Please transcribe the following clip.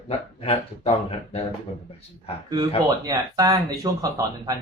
นะฮะถูกต้องฮะนะที่คนสมัยสุนทร คือโบสถ์เนี่ยสร้างในช่วงคศ